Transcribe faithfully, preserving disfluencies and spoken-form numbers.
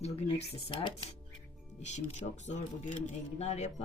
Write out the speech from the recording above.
Bugün hepsi sert. İşim çok zor bugün. Enginar yapar.